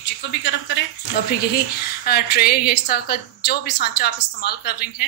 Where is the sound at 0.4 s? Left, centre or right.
Left.